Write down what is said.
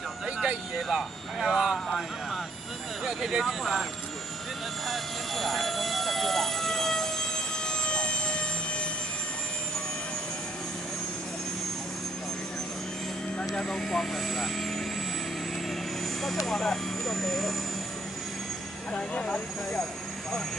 应该伊的吧？对啊。你有贴贴纸吗？大家都光了是吧？